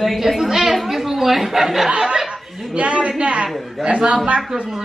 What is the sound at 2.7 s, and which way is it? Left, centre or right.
A woman's voice, right.